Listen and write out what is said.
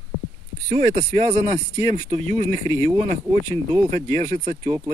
Все это связано с тем, что в южных регионах очень долго держится теплая.